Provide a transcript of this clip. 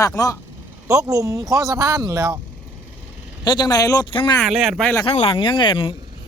กเนาะตกหลุมคอสะพานแล้ว เฮ็ดจังไดรถข้างหน้าแล่นไปแล้วข้างหลังยังแล่น